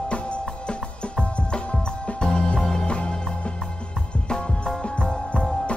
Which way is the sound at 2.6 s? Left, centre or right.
Centre.